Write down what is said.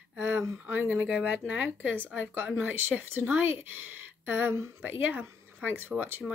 I'm going to go to bed now because I've got a night shift tonight. But yeah, thanks for watching my